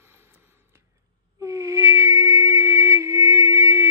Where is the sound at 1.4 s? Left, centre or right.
Right.